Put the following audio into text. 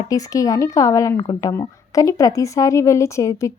పార్టీస్కి కానీ కావాలనుకుంటాము. కానీ ప్రతిసారి వెళ్ళి చేపి.